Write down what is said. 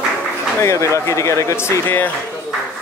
We're going to be lucky to get a good seat here.